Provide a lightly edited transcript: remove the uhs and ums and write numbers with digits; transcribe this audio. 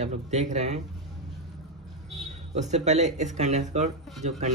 आप लोग देख रहे हैं। उससे पहले इस कंडेंसर को जो